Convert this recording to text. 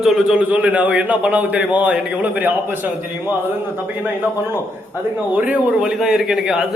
சொல்லு சொல்லு சொல்லு. நான் என்ன பண்ணாங்க தெரியுமா? எனக்கு எவ்வளவு பெரிய ஆப்போசிட் தெரியுமா? அதுல நான் தப்பிக்கணும் என்ன பண்ணணும்? அதுக்கு நான் ஒரே ஒரு வழி தான் இருக்கு எனக்கு. அது.